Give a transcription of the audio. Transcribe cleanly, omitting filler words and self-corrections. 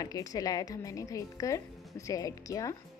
Market से लाया था मैंने ख़रीद कर, उसे ऐड किया।